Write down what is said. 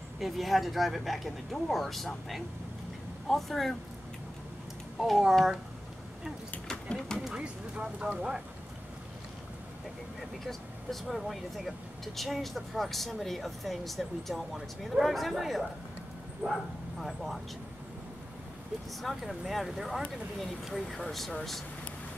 If you had to drive it back in the door or something, all through, or just any reason to drive the dog away. Because this is what I want you to think of, to change the proximity of things that we don't want it to be in the proximity of. All right, watch. It's not going to matter. There aren't going to be any precursors.